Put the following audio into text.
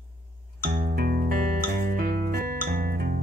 (no speech)